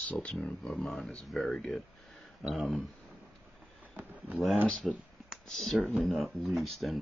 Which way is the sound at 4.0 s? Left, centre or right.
Right.